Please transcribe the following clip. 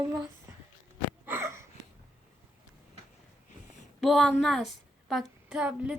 Olmaz. Bu olmaz. Bak tablet.